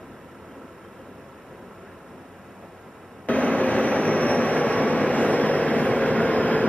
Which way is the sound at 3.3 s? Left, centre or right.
Left.